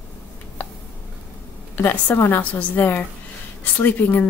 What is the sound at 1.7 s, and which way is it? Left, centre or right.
A woman's voice, left.